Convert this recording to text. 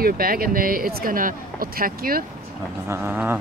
Your back and then it's gonna attack you.